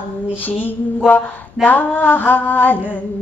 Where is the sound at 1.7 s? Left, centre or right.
Left.